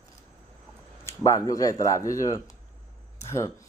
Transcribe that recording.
บ้านอยู่ใกล้ตลาดซื่อๆ